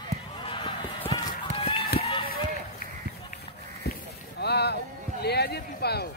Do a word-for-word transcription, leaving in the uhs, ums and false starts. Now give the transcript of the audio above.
હા, લે આજે તું પાયો.